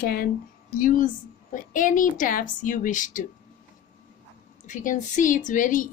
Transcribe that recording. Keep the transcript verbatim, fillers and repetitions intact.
Can use for any tabs you wish to. If you can see, it's very